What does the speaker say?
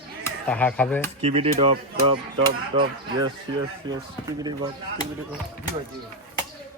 তাহা খাবে। Skibidi dop dop dop dop, yes yes yes, skibidi bop skibidi bop.